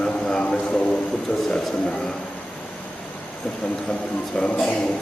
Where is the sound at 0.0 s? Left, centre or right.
Centre.